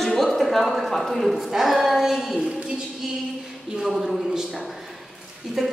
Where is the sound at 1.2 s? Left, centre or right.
Centre.